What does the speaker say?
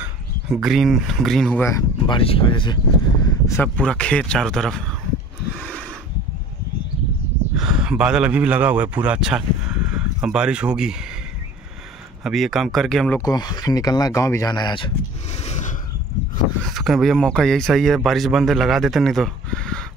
Green green हुआ है बारिश की वजह से सब पूरा खेत चारों तरफ। बादल अभी भी लगा हुआ है पूरा अच्छा, अब बारिश होगी। अभी ये काम करके हम लोग को फिर निकलना है, गांव भी जाना है आज। तो कहें भैया मौका यही सही है, बारिश बंद है लगा देते, नहीं तो।